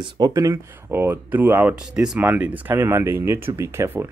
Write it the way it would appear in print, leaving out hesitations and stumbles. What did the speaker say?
Opening or throughout this Monday, this coming Monday, you need to be careful.